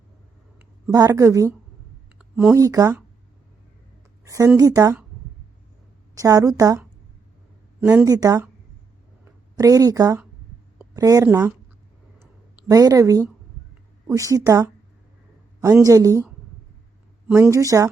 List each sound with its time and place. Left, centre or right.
0.9 s speech: centre
4.2 s speech: centre
6.1 s speech: centre
12.2 s a sound: centre
14.1 s speech: centre
17.2 s speech: centre